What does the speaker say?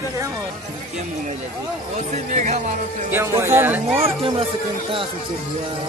ଦେଖ, ମୋର୍ କ୍ୟାମେରା ସେ କେନ୍ତା ଆସୁଛେ ବୁଆ।